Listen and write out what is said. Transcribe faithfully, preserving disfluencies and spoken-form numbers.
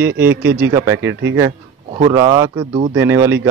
ये एक के जी का पैकेट, ठीक है। खुराक दूध देने वाली।